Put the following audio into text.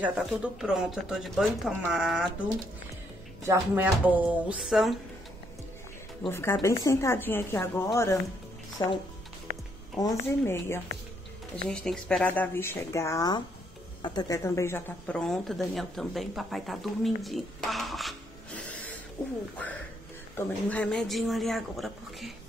Já tá tudo pronto, eu tô de banho tomado, já arrumei a bolsa. Vou ficar bem sentadinha aqui agora, são 11:30. A gente tem que esperar Davi chegar. A Teté também já tá pronta, Daniel também, papai tá dormindinho. Tomei um remedinho ali agora, porque...